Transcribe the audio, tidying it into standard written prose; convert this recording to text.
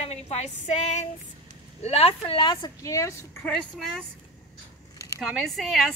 75 cents. Lots and lots of gifts for Christmas. Come and see us.